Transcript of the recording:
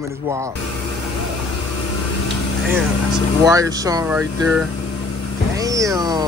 It's wild. Damn, that's a wire showing right there. Damn.